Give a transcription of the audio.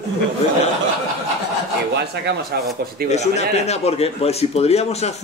Igual sacamos algo positivo. Es una pena porque pues, si podríamos hacer.